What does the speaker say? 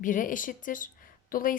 1'e eşittir. Dolayısıyla